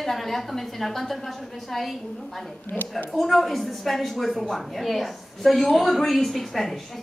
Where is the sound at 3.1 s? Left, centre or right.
Centre.